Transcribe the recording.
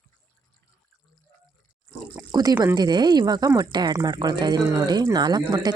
ಕುದಿ ಬಂದಿದೆ. ಇವಾಗ ಮೊಟ್ಟೆ ಆ್ಯಡ್ ಮಾಡ್ಕೊಳ್ತಾ ಇದ್ದೀನಿ ನೋಡಿ. 4 ಮೊಟ್ಟೆ.